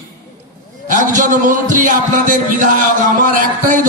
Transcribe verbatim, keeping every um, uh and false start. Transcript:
একজন মন্ত্রী, আপনাদের বিধায়ক, আমার একটাই।